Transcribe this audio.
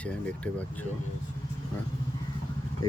দেখতে পাচ্ছ। হ্যাঁ।